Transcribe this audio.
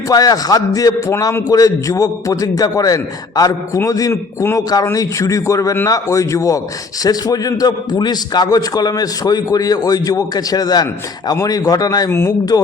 পায়ে হাত দিয়ে প্রণাম করে যুবক প্রতিজ্ঞা করেন, আর কোনোদিন কোনো কারণেই চুরি করবেন না ওই যুবক। শেষ পর্যন্ত পুলিশ কাগজ কলমে সই করিয়ে ওই যুবককে ছেড়ে দেন। এমনই ঘটনায় মুগ্ধ।